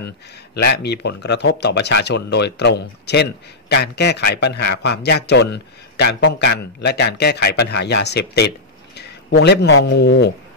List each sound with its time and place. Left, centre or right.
0.6 s speech: left